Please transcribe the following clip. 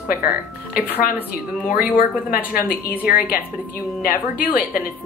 Quicker. I promise you, the more you work with the metronome, the easier it gets, but if you never do it, then it's